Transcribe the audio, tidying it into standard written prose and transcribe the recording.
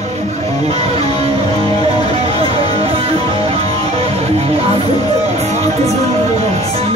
I think the clock is running a little.